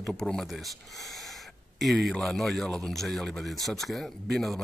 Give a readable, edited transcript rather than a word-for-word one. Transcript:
T'ho prometés. I la noia, la donzella, li va dir: saps què? Vine demà.